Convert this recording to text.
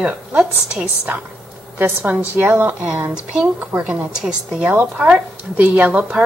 Let's taste them. This one's yellow and pink. We're going to taste the yellow part. The yellow part.